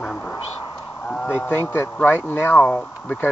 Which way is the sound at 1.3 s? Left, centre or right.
Left.